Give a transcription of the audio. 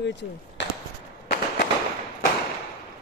Which one?